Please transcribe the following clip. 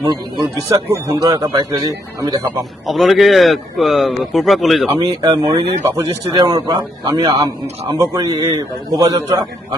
মোৰ বিশ্বাস, খুব সুন্দৰ এটা বাইক ৰেলী আমি দেখা পাম। আপোনালোকে ক'ৰ পৰা ক'লৈ যাব? আমি মৰিয়নি বাপুজী ষ্টেডিয়ামৰ পৰা আমি আৰম্ভ কৰি এই শোভাযাত্ৰা।